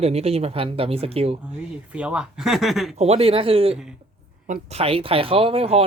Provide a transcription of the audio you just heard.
เดี๋ยวนี้ก็ยิง8,000แต่มี skill เฮ้ยเฟี้ยวว่ะ ผมว่าดีนะคือ มันไถไถเขาไม่พอ